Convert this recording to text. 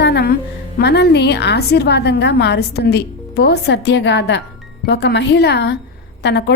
మనల్ని ఆశీర్వాదంగా మారుస్తుంది. ఓ సత్యగాథ. ఒక మహిళ తన